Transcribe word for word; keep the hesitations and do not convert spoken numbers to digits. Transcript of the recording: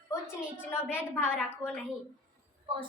ઉચ્ચ નીચનો ભેદભાવ રાખવો નહીં.